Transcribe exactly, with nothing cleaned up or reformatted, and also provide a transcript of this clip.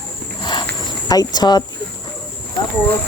I thought. Tapos,